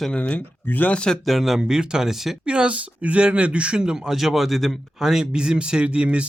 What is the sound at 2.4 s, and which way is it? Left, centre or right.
Speech, centre.